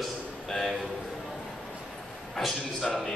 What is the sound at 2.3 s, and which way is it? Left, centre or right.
Speech, centre.